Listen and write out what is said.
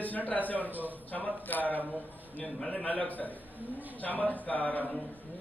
చేసినట్టు రాసామనుకో చమత్కారము. నేను మళ్ళీ ఒకసారి చమత్కారము.